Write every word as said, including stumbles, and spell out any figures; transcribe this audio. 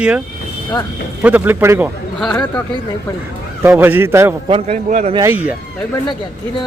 હા. શું તકલીફ પડી કહો? મારે તકલીફ નહીં પડી. તો પછી તમે ફોન કરીને બોલા, તમે આવી ગયા. ભાઈબંધના ઘેરથી.